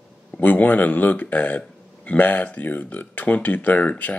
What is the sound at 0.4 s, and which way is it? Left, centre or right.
Speech, left.